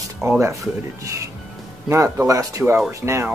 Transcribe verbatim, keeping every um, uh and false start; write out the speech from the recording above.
All that footage. Not the last two hours now.